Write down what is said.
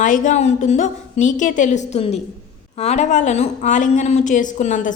హాయిగా ఉంటుందో నీకే తెలుస్తుంది. ఆడవాళ్ళను ఆలింగనము చేసుకున్నంత.